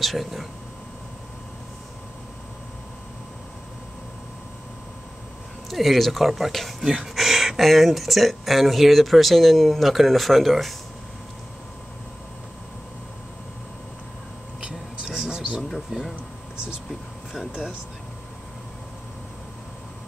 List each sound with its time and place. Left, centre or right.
0.0 s speech: centre
5.7 s speech: centre
15.0 s a sound: centre
15.9 s speech: centre
17.5 s speech: right